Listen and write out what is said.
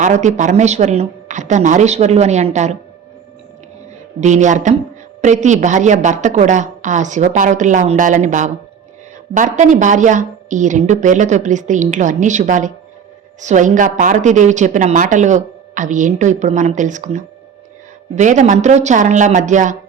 పార్వతీ పరమేశ్వరులను అర్ధనారీశ్వరులు అని అంటారు. దీని అర్థం ప్రతి భార్య భర్త కూడా ఆ శివపార్వతుల్లా ఉండాలని భావం. భర్తని భార్య ఈ రెండు పేర్లతో పిలిస్తే ఇంట్లో అన్నీ శుభాలే. స్వయంగా పార్వతీదేవి చెప్పిన మాటలు అవి ఏంటో ఇప్పుడు మనం తెలుసుకుందాం. వేద మంత్రోచ్చారణల మధ్య